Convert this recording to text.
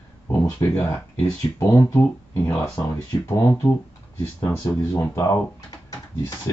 Vamos pegar este ponto em relação a este ponto, distância horizontal de